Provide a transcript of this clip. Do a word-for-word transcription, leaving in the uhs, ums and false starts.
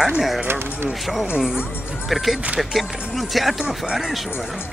Non so, un, perché, perché non c'è altro da fare, insomma, no?